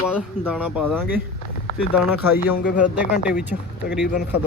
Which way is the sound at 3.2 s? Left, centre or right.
Centre.